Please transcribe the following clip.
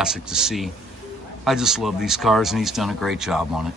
To see. I just love these cars, and he's done a great job on it.